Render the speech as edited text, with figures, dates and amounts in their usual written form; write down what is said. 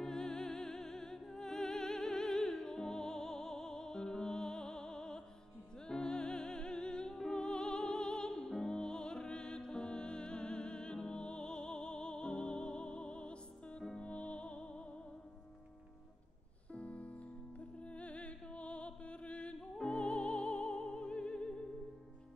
Prega per noi.